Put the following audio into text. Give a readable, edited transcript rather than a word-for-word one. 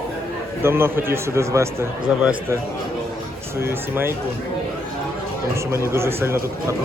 Давно хотів сюди завести свою сімейку, тому що мені дуже сильно тут.